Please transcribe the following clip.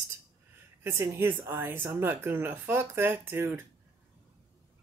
Because in his eyes, I'm not good enough. Fuck that dude.